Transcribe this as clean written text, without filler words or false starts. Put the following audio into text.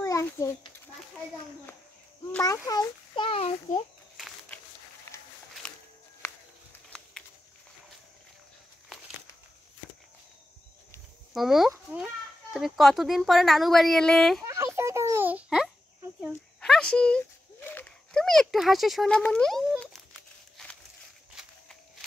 আছে। বাসায় আছে। মোমো, তুমি কতদিন পরে নানু বাড়ি এলে? হ্যাঁ, হাসি। তুমি একটু হাসো সোনামণি।